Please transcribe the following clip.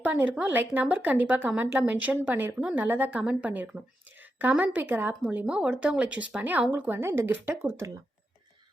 பண்ணியிருக்கணும். Like number கண்டிப்பாக கமெண்ட்டில் மென்ஷன் பண்ணியிருக்கணும். நல்லதாக கமெண்ட் பண்ணியிருக்கணும். Comment bigger app மூலிமா ஒருத்தவங்களை சூஸ் பண்ணி அவங்களுக்கு வந்து இந்த கிஃப்ட்டை கொடுத்துடலாம்.